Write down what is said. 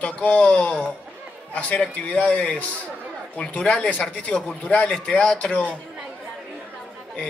Tocó hacer actividades culturales, artístico-culturales, teatro.